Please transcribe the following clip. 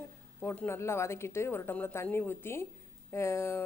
போட்டு நல்லா வதக்கிட்டு ஒரு டம்ளர் தண்ணி ஊற்றி.